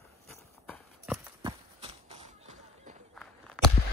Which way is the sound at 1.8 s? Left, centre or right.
Centre.